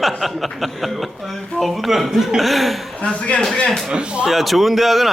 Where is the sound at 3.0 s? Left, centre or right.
Left.